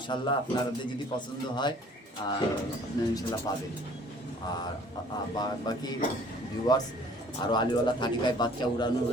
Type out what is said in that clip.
ইনশাল্লাহ আপনাদের যদি পছন্দ হয় আপনারা ইনশাল্লাহ পাবেন। আর বাকি ভিউয়ার্স, আরও আলিওয়ালা 35 বাচ্চা উড়ানো।